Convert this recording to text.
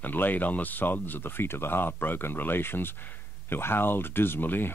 and laid on the sods at the feet of the heartbroken relations, who howled dismally,